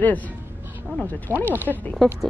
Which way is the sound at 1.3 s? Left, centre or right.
Left.